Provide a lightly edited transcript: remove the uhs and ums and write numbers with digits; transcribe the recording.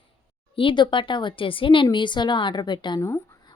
ఈ దుపట్టా వచ్చేసి నేను మీషోలో ఆర్డర్ పెట్టాను.